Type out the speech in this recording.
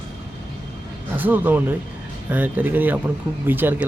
असंच होतं मंडळी, कधी कधी आपण खूप विचार केला.